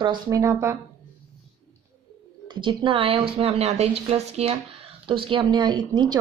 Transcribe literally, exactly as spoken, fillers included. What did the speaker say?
Cross में नापा, तो जितना आया उसमें हमने आधा इंच प्लस किया, तो उसकी हमने इतनी।